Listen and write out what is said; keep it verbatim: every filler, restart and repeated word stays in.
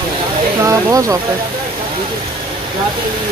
हाँ, बहुत सॉफ्ट है।